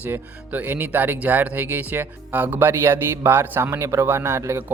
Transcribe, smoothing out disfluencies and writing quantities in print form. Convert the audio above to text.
છે, તો એની તારીખ જાહેર થઈ ગઈ છે. અખબારી યાદી 12 સામાન્ય પ્રવાહના એટલે કે.